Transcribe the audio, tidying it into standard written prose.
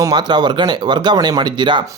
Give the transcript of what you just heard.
ಮಾತ್ರ ವರ್ಗಾವಣೆ ಮಾಡಿದ್ದೀರಾ.